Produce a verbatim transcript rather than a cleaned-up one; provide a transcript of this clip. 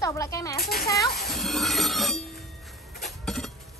Tục là cây mã số sáu.